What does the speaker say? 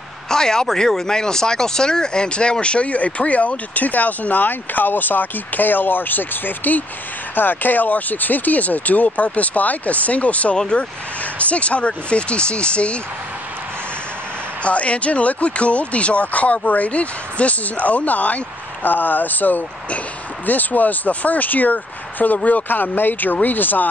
Hi, Albert here with Mainland Cycle Center, and today I want to show you a pre-owned 2009 Kawasaki KLR 650. KLR 650 is a dual-purpose bike, a single-cylinder, 650cc engine, liquid-cooled. These are carbureted. This is an 09, so this was the first year for the real kind of major redesign.